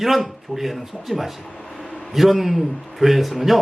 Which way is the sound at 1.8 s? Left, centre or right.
Centre.